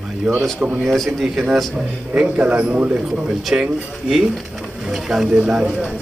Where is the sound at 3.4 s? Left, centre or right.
Centre.